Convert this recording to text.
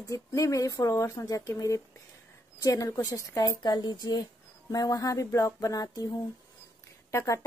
जितने मेरे फॉलोअर्स हैं जाके मेरे चैनल को सब्सक्राइब कर लीजिए। मैं वहाँ भी ब्लॉग बनाती हूँ। टकाटक।